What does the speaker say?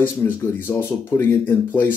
Placement is good. He's also putting it in place.